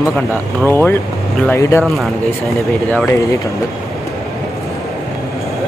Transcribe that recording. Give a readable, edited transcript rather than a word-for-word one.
കണ്ട role glider എന്നാണ് guys അതിന്റെ പേര്. ഇത് അവിടെ എഴുതിയിട്ടുണ്ട്.